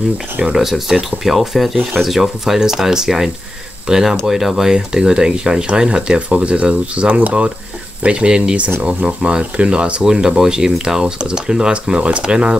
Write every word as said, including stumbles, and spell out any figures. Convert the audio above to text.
Und ja, da ist jetzt der Trupp hier auch fertig. Falls euch aufgefallen ist, da ist hier ein Brennerboy dabei. Der gehört eigentlich gar nicht rein, hat der Vorbesitzer so zusammengebaut. Werde ich mir demnächst dann auch nochmal Plünderers holen. Da baue ich eben daraus, also Plünderers kann man auch als Brenner